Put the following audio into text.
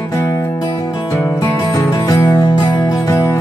(no speech)